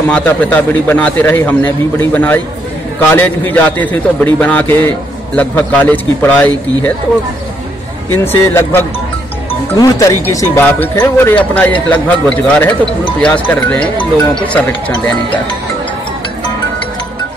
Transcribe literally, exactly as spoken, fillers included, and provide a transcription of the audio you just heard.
माता पिता बीड़ी बनाते रहे, हमने भी बीड़ी बनाई। कॉलेज भी जाते थे तो बीड़ी बना के लगभग कॉलेज की पढ़ाई की है, तो इनसे लगभग पूर्ण तरीके से वाकिफ है और ये अपना एक लगभग रोजगार है, तो पूर्ण प्रयास कर रहे हैं इन लोगों को संरक्षण देने का।